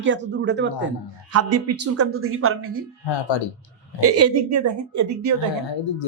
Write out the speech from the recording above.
কি এত দূর উঠাতে পারতেন? না, না। হাত দিয়ে পিঠ চুলকান তো দেখি, পারেন নাকি? হ্যাঁ, পারি। এদিক দিয়ে দেখেন, এদিক দিয়েও দেখেন। হ্যাঁ, এদিক দিয়ে।